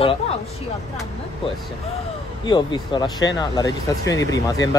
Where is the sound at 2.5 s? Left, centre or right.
Centre.